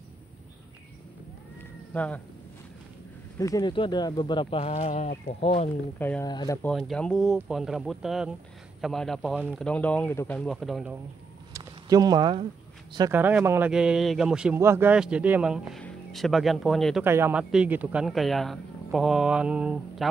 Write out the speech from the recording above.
Nah, di sini tuh ada beberapa pohon, kayak ada pohon jambu, pohon rambutan, sama ada pohon kedondong gitu kan, buah kedondong. Cuma sekarang emang lagi gak musim buah guys, jadi emang sebagian pohonnya itu kayak mati gitu kan, kayak pohon.